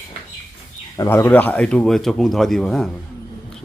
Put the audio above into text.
ভালো করে একটু চোখ মুখ ধোয়া দিব, হ্যাঁ।